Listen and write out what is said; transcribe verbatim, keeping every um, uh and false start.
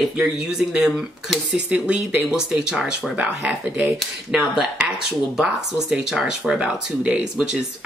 If you're using them consistently, they will stay charged for about half a day. Now, the actual box will stay charged for about two days, which is,